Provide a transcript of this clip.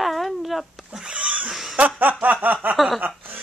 Hands up.